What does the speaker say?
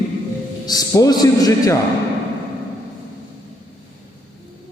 Спосіб життя.